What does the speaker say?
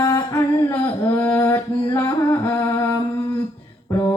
อันเลิศล้ำ โปร